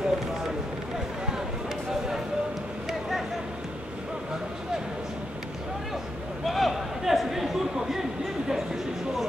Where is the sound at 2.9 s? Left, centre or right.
Centre.